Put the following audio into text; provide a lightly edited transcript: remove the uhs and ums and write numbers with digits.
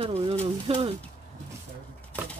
올려놓으면.